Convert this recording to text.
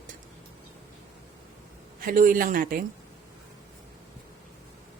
Haluin lang natin.